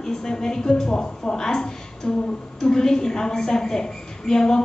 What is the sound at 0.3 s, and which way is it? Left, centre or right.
A woman's voice, centre.